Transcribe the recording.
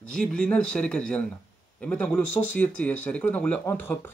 تجيب لينا الشركة ديالنا. اما تنقولوا société هي الشركة، ولا تنقولوا entreprise.